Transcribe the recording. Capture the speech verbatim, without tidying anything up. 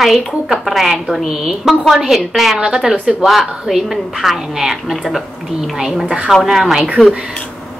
ช้คู่กับแปรงตัวนี้ บางคนเห็นแปรงแล้วก็จะรู้สึกว่าเฮ้ยมันทายังไงอะมันจะแบบดีไหม มันจะเข้าหน้าไหมคือ